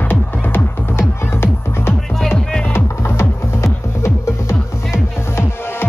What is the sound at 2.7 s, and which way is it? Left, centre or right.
Music, left.